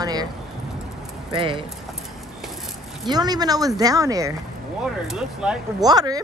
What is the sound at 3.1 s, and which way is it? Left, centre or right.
Speech, centre.